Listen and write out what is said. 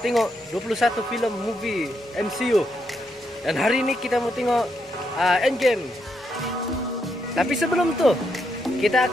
Tengok 21 filem movie MCU. Dan hari ini kita mau tengok Endgame. Tapi sebelum tu, kita